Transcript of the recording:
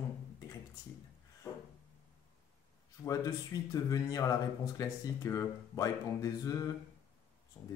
Des reptiles? Je vois de suite venir la réponse classique, bah, ils pondent des œufs, sont des